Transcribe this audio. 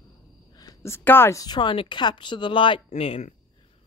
This guy's trying to capture the lightning.